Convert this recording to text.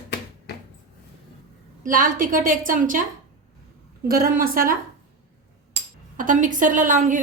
लाल तिखट 1 चमचा, गरम मसाला. आता मिक्सरला लावून घेऊया.